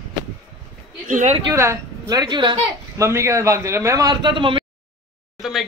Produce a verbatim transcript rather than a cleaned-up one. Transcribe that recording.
लड़ क्यों रहा है, लड़ क्यों रहा है? मम्मी के पास भाग जाएगा। मैं मारता तो मम्मी तो मैं।